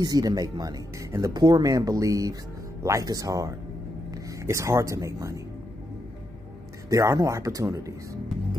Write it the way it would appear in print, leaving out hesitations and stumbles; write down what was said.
Easy to make money. And the poor man believes life is hard. It's hard to make money. There are no opportunities.